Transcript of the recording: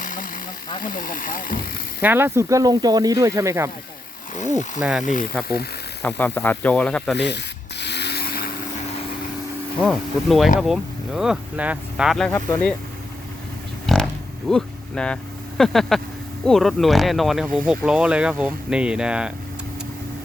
น้ำค้างมันลงกันฟ้า งานล่าสุดก็ลงจอนี้ด้วยใช่ไหมครับ ใช่ใช่ โอ้น่านี่ครับผมทำความสะอาดจอแล้วครับตอนนี้ โอ้รถหน่วยครับผมเออนะสตาร์ทแล้วครับตัวนี้ อู้นะ อู้รถหน่วยแน่นอนครับผม6ล้อเลยครับผมนี่นะ